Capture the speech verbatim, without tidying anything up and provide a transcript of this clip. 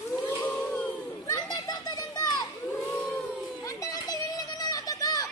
From the top the jungle. Enter of the union of the.